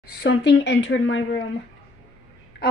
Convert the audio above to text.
Something entered my room.